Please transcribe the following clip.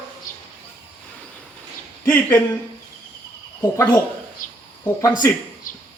ที่เป็น 6,600 6,010